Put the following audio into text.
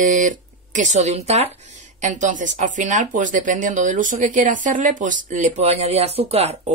Queso de untar. Entonces, al final, pues dependiendo del uso que quiera hacerle, pues le puedo añadir azúcar.